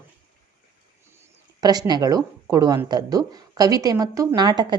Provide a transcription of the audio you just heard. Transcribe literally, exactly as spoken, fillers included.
ಪ್ರಶ್ನೆಗಳು ಕೊಡುವಂಥದ್ದು. ಕವಿತೆ ಮತ್ತು ನಾಟಕ.